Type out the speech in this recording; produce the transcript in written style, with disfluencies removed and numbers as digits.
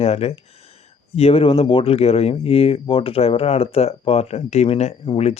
ഇവർ വന്ന് ബോട്ടിൽ കയറുകയും ഈ ബോട്ട് ഡ്രൈവർ അടുത്ത ടീമിനെ വിളിച്ച്.